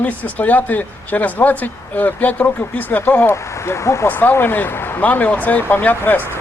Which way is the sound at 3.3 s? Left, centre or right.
Left.